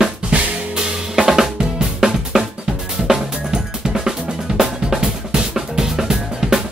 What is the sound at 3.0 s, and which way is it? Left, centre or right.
Drum, centre.